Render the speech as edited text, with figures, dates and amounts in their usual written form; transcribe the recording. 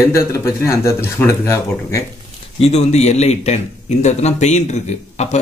எந்த இடத்துல பிரச்சனையோ அந்த இடத்துல பண்ணுறதுக்காக போட்டிருக்கேன். இது வந்து LI10. இந்த இடத்துல பெயின் இருக்குது. அப்போ.